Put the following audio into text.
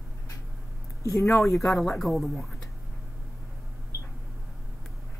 You know you got to let go of the want.